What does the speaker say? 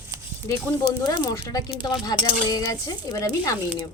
দেখুন বন্ধুরা, মশলাটা কিন্তু আমার ভাজা হয়ে গেছে। এবার আমি নামিয়ে নেব।